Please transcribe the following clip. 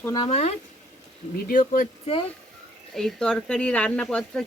সোনা মাছ ভিডিও করছে, এই তরকারি রান্নাপত্র।